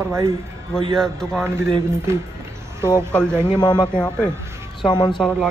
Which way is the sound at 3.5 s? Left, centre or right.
Centre.